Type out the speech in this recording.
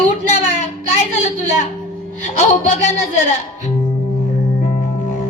उठ ना बाळा, काय झालं तुला? अहो बघा ना जरा.